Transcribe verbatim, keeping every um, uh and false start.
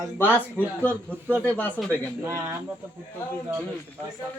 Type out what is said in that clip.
বাস ফুটপাত ফুটপাতে বাস ওঠে কেন? না, আমরা তো ফুটপাতে যাওয়া।